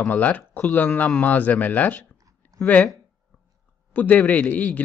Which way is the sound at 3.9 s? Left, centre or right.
Left.